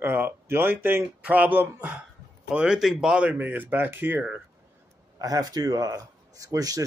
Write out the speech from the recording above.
The only thing bothering me is back here. I have to squish this.